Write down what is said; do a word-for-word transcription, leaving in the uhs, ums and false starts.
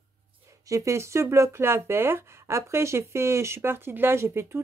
J'ai fait ce bloc-là vert. Après, j'ai fait, je suis partie de là, j'ai fait tout.